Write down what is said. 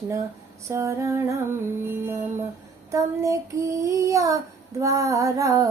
શરણમ મમ. તમને કિયા દ્વારા.